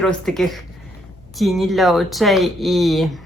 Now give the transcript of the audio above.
Ось таких тіні для очей і.